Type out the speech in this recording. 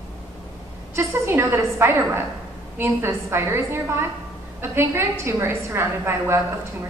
Just as you know that a spider web means that a spider is nearby, a pancreatic tumor is surrounded by a web of tumor